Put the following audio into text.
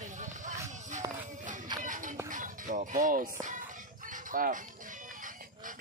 So, pause. Pak.